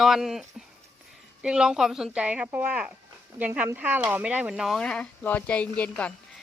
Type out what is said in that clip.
นอน เรียกร้องความสนใจครับ เพราะว่ายังทำท่าหล่อไม่ได้เหมือนน้องนะคะ รอใจเย็นๆก่อน